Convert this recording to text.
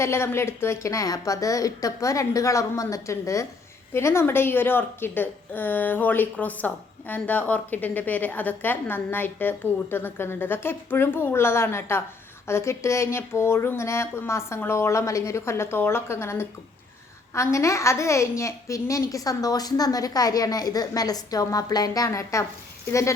അല്ലേ നമ്മൾ എടുത്തു വെക്കണേ. അപ്പോൾ അത് ഇട്ടപ്പോൾ രണ്ട് കളറും വന്നിട്ടുണ്ട്. പിന്നെ നമ്മുടെ ഈ ഒരു ഓർക്കിഡ്, ഹോളി ക്രോസോ എന്താ ഓർക്കിഡിന്റെ പേര്, അതൊക്കെ നന്നായിട്ട് പൂവിട്ട് നിൽക്കുന്നുണ്ട്. ഇതൊക്കെ എപ്പോഴും പൂവുള്ളതാണ് കേട്ടോ. അതൊക്കെ ഇട്ട് കഴിഞ്ഞാൽ എപ്പോഴും ഇങ്ങനെ മാസങ്ങളോളം അല്ലെങ്കിൽ ഒരു കൊല്ലത്തോളമൊക്കെ ഇങ്ങനെ നിൽക്കും. അങ്ങനെ അത് കഴിഞ്ഞ് പിന്നെ എനിക്ക് സന്തോഷം തന്നൊരു കാര്യമാണ് ഇത് മെലസ്റ്റോമ പ്ലാന്റ് ആണ് കേട്ടോ. ഇതിന്റെ.